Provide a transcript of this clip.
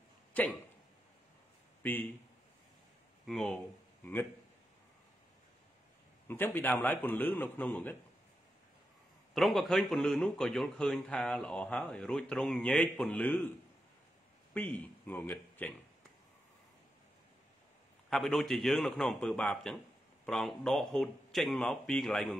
ចេញពីងងឹត។ អញ្ចឹងពីដើមឡើយពន្លឺនៅក្នុងងងឹត ទ្រង់ក៏ឃើញពន្លឺនោះ ក៏យល់ឃើញថាល្អហើយ រួចទ្រង់ញែកពន្លឺពីងងឹតចេញ។ ហាក់បីដូចជាយើងនៅក្នុងអំពើបាបអញ្ចឹង ព្រះអង្គដកហូតចេញមកពីកន្លែងង